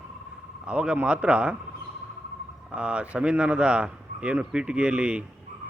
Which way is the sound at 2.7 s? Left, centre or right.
Centre.